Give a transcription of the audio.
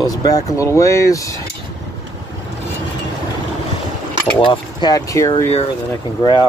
Goes back a little ways. Pull off the pad carrier, then I can grab